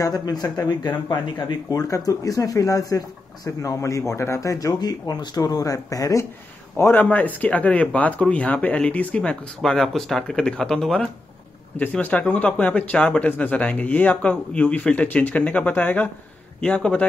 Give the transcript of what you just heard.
ज़्यादा मिल सकता है, कभी गर्म पानी का भी कोल्ड का। तो इसमें फिलहाल सिर्फ नॉर्मली वाटर आता है जो कि ऑलमोस्ट स्टोर हो रहा है पहले। और अब मैं इसकी अगर ये बात करूँ यहाँ पे एलईडीज की, मैं इस बार आपको स्टार्ट करके दिखाता हूँ दोबारा। जैसे मैं स्टार्ट करूँगा तो आपको यहाँ पे 4 बटन नजर आएंगे। ये आपका UV filter change करने का बताएगा, ये आपका बताएगा।